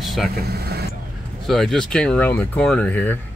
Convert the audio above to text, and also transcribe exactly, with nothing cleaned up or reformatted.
Second. So I just came around the corner here.